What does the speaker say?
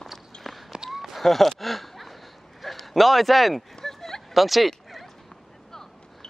No, it's in. Don't cheat.